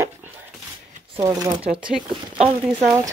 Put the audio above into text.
So I'm going to take all of these out.